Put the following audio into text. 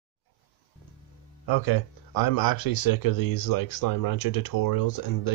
Okay, I'm actually sick of these like Slime Rancher tutorials and